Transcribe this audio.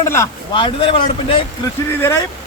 വഴുതന വിളവെടുപ്പിന്റെ കൃഷി രീതിയിലായും.